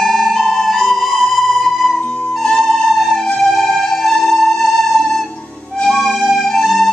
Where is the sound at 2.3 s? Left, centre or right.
Centre.